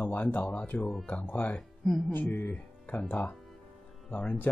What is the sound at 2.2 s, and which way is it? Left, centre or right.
Speech, left.